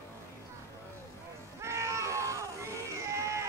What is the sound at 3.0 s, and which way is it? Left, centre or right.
Music, right.